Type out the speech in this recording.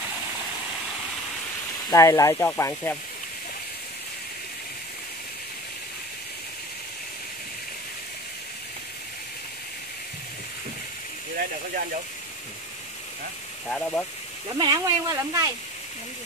Đây lại cho các bạn xem. Đây được không cho anh Dũng? Hả? Thả đó bớt. Lụm mày đã quen qua lụm đây.